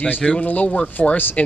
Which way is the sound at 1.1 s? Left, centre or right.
Left.